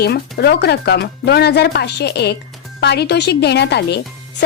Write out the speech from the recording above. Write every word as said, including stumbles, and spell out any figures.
रोख रक्कम दोन हजार पाचशे एक पारितोषिक देण्यात आले.